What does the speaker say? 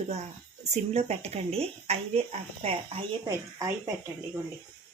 సిమ్లో పెట్టకండి, అయి పెట్టండి. ఇగోండి.